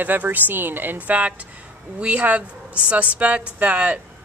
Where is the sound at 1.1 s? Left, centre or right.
Right.